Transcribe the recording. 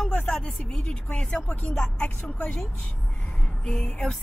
Gostado desse vídeo, de conhecer um pouquinho da Action com a gente. E eu